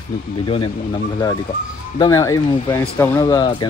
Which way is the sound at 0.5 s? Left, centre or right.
Centre.